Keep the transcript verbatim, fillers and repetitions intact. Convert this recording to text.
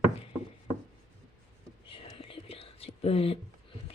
Şöyle birazcık böyle.